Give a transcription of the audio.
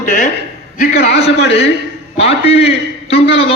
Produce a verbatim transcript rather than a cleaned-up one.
ఇక్కడ ఆశపడి పార్టీని తుంగల.